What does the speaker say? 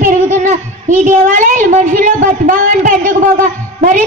పెరుగుతున్న ఈ దేవాలయాలు మనుషుల్లో భక్తిభావాన్ని పెంచకపోగా మరింత.